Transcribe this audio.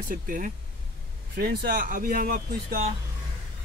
सकते हैं। फ्रेंड्स, अभी हम आपको इसका।